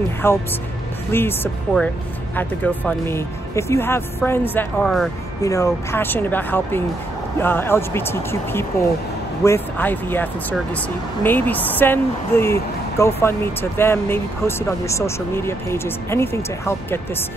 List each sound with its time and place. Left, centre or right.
0.2 s speech: centre